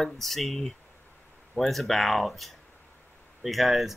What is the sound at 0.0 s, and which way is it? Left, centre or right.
Speech, centre.